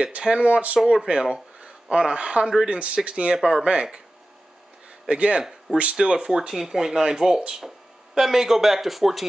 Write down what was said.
A 10 watt solar panel on a 160 amp hour bank. Again, we're still at 14.9 volts. That may go back to 14.